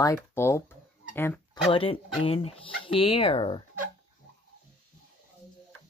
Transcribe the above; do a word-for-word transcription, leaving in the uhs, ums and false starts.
Light bulb and put it in here.